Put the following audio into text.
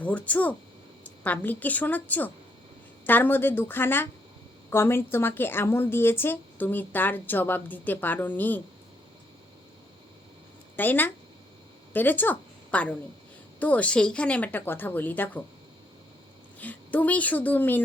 ভরছো, পাবলিককে শোনাচ্ছ, তার মধ্যে দুখানা কমেন্ট তোমাকে এমন দিয়েছে তুমি তার জবাব দিতে পারোনি, তাই না? পেরেছ? পারোনি। তো সেইখানে আমি একটা কথা বলি, দেখো, তুমি শুধু।